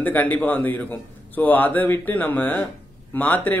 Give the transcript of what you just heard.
வந்து கண்டிப்பாக வந்து இருக்கும். ஸோ அதை விட்டு நம்ம மாத்திரை.